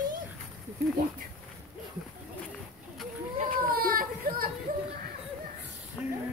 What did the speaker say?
Вот, как классно!